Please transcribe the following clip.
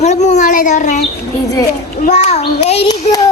നിങ്ങൾ മൂന്നാളേതാ പറഞ്ഞേ? ഇത്. Wow, very good.